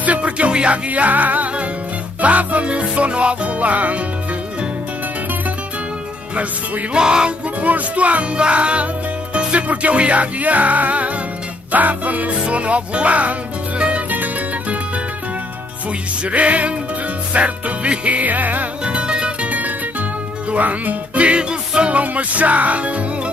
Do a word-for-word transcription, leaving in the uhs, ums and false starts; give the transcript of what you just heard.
Sempre que eu ia guiar, dava-me um sono ao volante. Mas fui logo posto a andar. Sempre que eu ia guiar, dava-me um sono ao volante. Fui gerente certo dia do antigo Salão Machado.